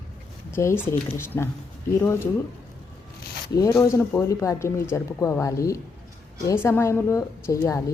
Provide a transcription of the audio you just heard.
జై శ్రీకృష్ణ. ఈరోజు ఏ రోజున పోలిపాడ్యమి జరుపుకోవాలి, ఏ సమయంలో చెయ్యాలి?